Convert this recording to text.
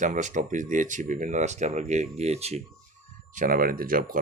আমরা স্টপেজ দিয়েছি, বিভিন্ন রাষ্ট্রে আমরা গিয়েছি সেনাবাহিনীতে জব করার।